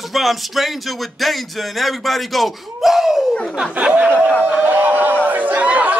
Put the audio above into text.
Rhyme stranger with danger, and everybody go, woo!